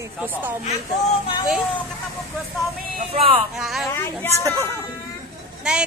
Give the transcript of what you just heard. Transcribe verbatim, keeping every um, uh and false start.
Gus Tommy. Aku mau ketemu Gus Tommy. Ngevlog. Ya, iya. Nek.